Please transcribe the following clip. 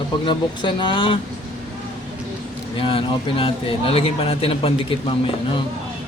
Kapag nabuksan na, yan, open natin. Lalagyan pa natin ng pandikit mamaya, no?